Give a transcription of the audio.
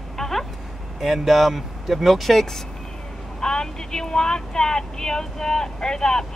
Uh-huh. And do you have milkshakes? Did you want that gyoza or that